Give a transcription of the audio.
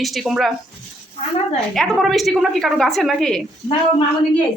মিষ্টি কুমড়া, এত বড় মিষ্টি কুমড়া কি কারো গাছের নাকি? না, ও মামনি নিয়ে।